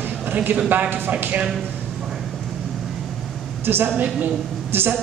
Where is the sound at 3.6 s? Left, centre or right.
Right.